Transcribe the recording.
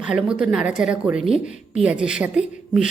ভালো মতো নাড়াচাড়া করে নিয়ে পেঁয়াজের সাথে মিশিয়ে।